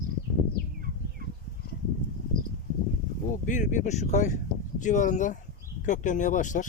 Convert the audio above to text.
Bu 1-1,5 ay civarında köklenmeye başlar.